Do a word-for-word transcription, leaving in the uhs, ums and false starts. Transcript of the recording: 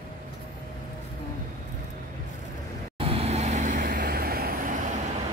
(no speech)